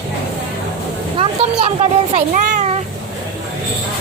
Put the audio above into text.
น้ำต้มยำกระเด็นใส่หน้า